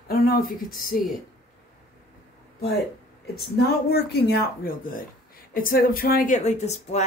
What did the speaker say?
I don't know if you could see it, but it's not working out real good. It's like I'm trying to get like this black.